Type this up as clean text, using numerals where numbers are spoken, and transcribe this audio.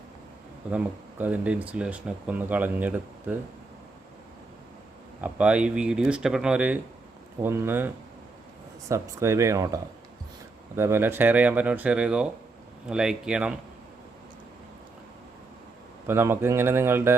അപ്പോൾ നമുക്കതിന്റെ ഇൻസുലേഷനൊക്കെ ഒന്ന് കളഞ്ഞെടുത്ത്. അപ്പോൾ ഈ വീഡിയോ ഇഷ്ടപ്പെടുന്നവർ ഒന്ന് സബ്സ്ക്രൈബ് ചെയ്യണം കേട്ടോ. അതേപോലെ ഷെയർ ചെയ്യാൻ പറ്റുന്നവർ ഷെയർ ചെയ്തോ, ലൈക്ക് ചെയ്യണം. അപ്പോൾ നമുക്കിങ്ങനെ നിങ്ങളുടെ